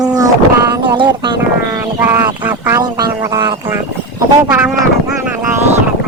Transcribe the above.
நீங்கள் இப்போ வந்து வெளியூர் பயணம் வந்து போகிறதா இருக்கலாம், ஃபாரின் பயணம் போகிறதா இருக்கலாம், எதிர்பாராமல் நடக்கும், ஆனால் நல்லாவே நடக்கும்.